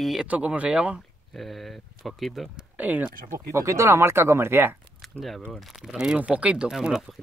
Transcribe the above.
¿Y esto cómo se llama? Phoskito. Phoskito es la marca comercial. Ya, pero bueno. Hay un Phoskito. Es un.